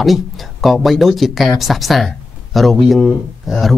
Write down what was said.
នេះក៏បីដូចជាការផ្សះផ្សារវាង